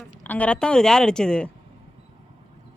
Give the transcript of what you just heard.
அங்கே ரத்தம் வருது, யார் அடிச்சது?